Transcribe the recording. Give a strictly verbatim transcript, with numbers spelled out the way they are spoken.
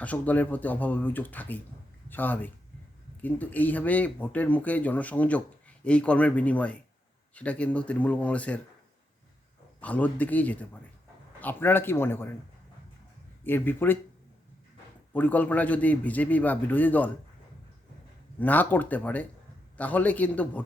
শাসক দলের প্রতি অভাব অভিযোগ থাকেই, স্বাভাবিক। কিন্তু এইভাবে ভোটের মুখে জনসংযোগ এই কর্মের বিনিময়ে, সেটা কিন্তু তৃণমূল কংগ্রেসের ভালোর দিকেই যেতে পারে। আপনারা কি মনে করেন? এর বিপরীত পরিকল্পনা যদি বিজেপি বা বিরোধী দল না করতে পারে, তাহলে কিন্তু ভোট।